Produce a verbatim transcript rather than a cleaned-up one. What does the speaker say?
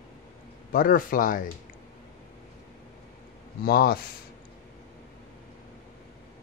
Butterfly. Moth.